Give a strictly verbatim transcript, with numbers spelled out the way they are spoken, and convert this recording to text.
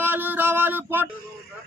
రావాలి, రావాలి పోర్ట్.